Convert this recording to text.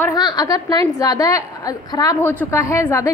और हाँ, अगर प्लांट ज़्यादा ख़राब हो चुका है, ज़्यादा